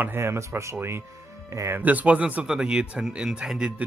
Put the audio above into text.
On him especially. And this wasn't something that he intended to